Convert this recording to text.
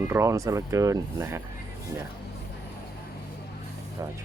ร้อนซะเหลือเกินนะฮะเนี่ย ก็